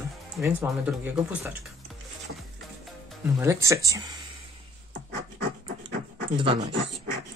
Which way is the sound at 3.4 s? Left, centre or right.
Centre.